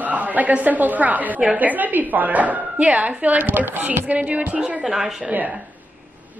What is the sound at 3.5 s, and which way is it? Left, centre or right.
A woman's voice, right.